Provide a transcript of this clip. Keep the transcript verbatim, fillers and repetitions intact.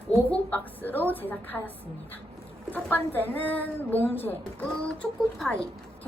오 호 박스로 제작하였습니다. 첫 번째는 몽쉐, 그리고 초코파이.